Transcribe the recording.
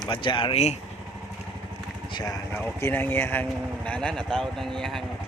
Badja RE. Siya nga okay na ang iyahang nana, nataod ng iyahang.